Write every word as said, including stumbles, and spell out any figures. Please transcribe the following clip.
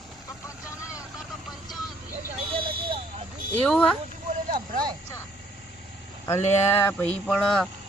તો પચાસ નહીં, અત્યારે તો પંચાવન થઈ ગયા. એવું હા? અલે ભાઈ, પણ.